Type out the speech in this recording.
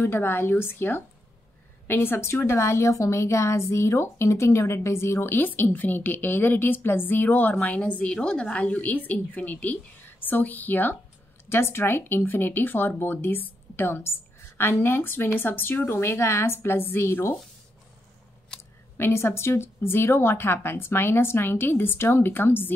The values here. When you substitute the value of omega as 0, anything divided by 0 is infinity. Either it is plus 0 or minus 0, the value is infinity. So here, just write infinity for both these terms. And next, when you substitute omega as plus 0, when you substitute 0, what happens? Minus 90, this term becomes